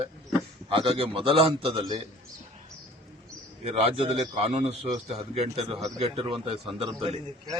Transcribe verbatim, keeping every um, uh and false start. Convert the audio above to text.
ಹಾಗಾಗಿ ಮೊದಲ ಹಂತದಲ್ಲಿ ಈ ರಾಜ್ಯದಲ್ಲಿ ಕಾನೂನು ಸುವ್ಯವಸ್ಥೆ ಹದಗೆಟ್ಟಿರು ಹದಗೆಟ್ಟಿರುವಂತಹ ಸಂದರ್ಭದಲ್ಲಿ.